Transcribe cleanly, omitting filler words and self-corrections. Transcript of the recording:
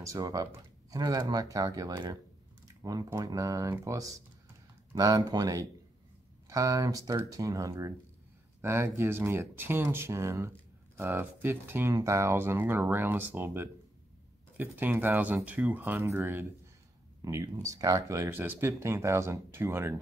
And so if I enter that in my calculator, 1.9 plus 9.8 times 1,300, that gives me a tension of 15,000. We're going to round this a little bit, 15,200 newtons. Calculator says 15,200.